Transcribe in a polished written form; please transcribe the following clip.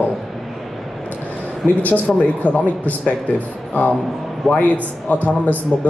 Maybe just from an economic perspective, why it's autonomous mobility.